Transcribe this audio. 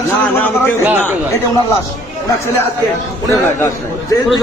এটা ওনার লাশ, ওনার ছেলে আজকে।